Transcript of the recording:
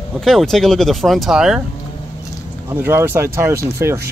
Okay, we'll take a look at the front tire. On the driver's side, tire's in fair